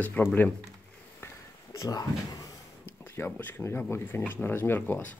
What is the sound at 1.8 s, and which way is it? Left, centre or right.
Speech, left.